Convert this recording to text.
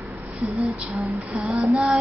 词穷可奈。